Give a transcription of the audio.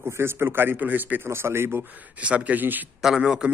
Confiança, pelo carinho, pelo respeito à nossa label. Você sabe que a gente tá na mesma caminhada.